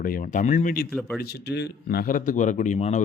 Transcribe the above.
உடையவன். தமிழ் மீடியத்தில் படிச்சுட்டு நகரத்துக்கு வரக்கூடிய மாணவர்.